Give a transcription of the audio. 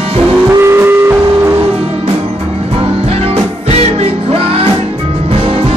Ooh, they don't see me cry.